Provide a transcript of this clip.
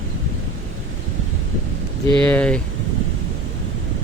જે.